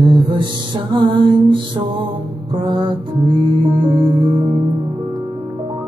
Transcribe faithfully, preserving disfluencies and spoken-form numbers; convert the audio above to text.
Never shine so brightly.